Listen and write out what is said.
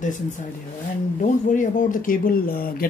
This inside here, and don't worry about the cable getting.